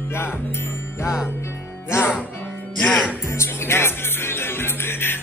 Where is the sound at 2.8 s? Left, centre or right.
Centre.